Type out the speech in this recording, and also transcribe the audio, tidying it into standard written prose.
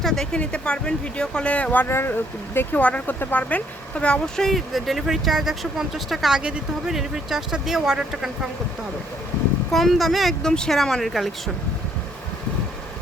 দেখে নিতে পারবেন, ভিডিও কলে অর্ডার দেখে অর্ডার করতে পারবেন। তবে অবশ্যই ডেলিভারি চার্জ 150 টাকা আগে দিতে হবে। ডেলিভারি চার্জটা দিয়ে অর্ডারটা কনফার্ম করতে হবে। কম দামে একদম সেরা মানের কালেকশন।